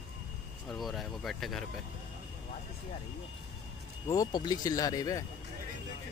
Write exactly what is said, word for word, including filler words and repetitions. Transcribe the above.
और वो रहा है, वो बैठे घर पे, वो पब्लिक चिल्ला रही है।